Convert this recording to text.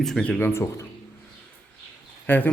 3 metrdən çoxdur. Həyətin.